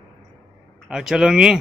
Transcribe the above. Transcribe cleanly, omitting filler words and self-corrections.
अब चलोगी?